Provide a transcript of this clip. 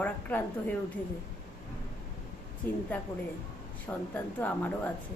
পরাক্রান্ত হয়ে উঠেছে চিন্তা করে, সন্তান তো আমারও আছে।